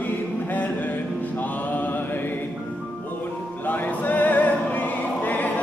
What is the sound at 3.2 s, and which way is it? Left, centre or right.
Music, left.